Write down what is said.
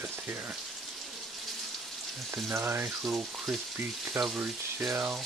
Here. That's a nice little crispy covered shell.